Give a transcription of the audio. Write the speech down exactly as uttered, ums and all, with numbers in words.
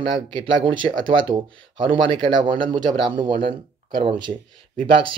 કેટલા ગુણ છે અથવા તો હનુમાને કરેલા વર્ણન મુજબ રામનું વર્ણન કરવાનું છે. વિભાગ.